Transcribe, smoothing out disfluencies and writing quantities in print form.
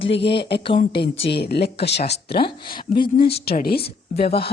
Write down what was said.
ಮೊದಲಿಗೆ accountancy, ಲೆಕ್ಕಶಾಸ್ತ್ರ, business studies, ವ್ಯವಹಾರ.